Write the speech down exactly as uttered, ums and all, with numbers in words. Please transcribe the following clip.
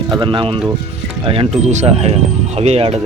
ಅದನ್ನು ಒಂದು ಎಂಟು ದಿವಸ ಹವೆ ಆಡದೆ.